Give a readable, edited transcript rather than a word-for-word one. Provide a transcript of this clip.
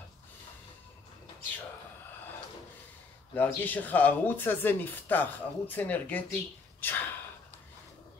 להרגיש איך הערוץ הזה נפתח, ערוץ אנרגטי.